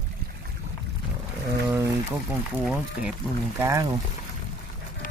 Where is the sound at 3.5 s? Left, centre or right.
Right.